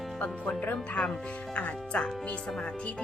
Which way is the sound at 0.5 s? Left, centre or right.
Left.